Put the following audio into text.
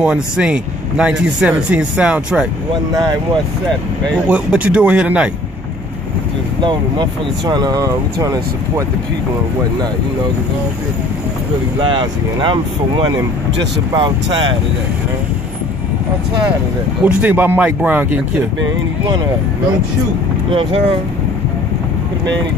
On the scene, 1917 soundtrack. 1917, baby. What you doing here tonight? Just loaded. Motherfuckers trying to, we trying to support the people and whatnot, you know, 'cause it's really lousy. And I'm, for one, am just about tired of that, man. I'm tired of that, man. What you think about Mike Brown getting killed? Could have been any one of us, man. Don't shoot. You know what I'm saying? Could have been any.